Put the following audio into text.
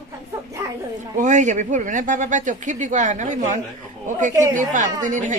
ทั้งศพยายเลยนะ โอ้ยอย่าไปพูดแบบนั้นไปไปไปจบคลิปดีกว่านะพี่หมอน โอเคคลิปนี้ฝากไว้ที่นี้นะคะ